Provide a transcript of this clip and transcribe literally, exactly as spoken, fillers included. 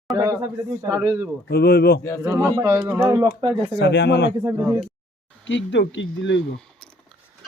Start হয়ে যাবো। হইব হইব। লকটা গেছে। চাবি আনো না। কিক দাও, কিক দিলেই।